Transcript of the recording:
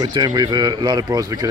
But then we've a lot of brothers. We could.